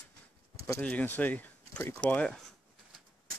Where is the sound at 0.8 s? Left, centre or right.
Centre.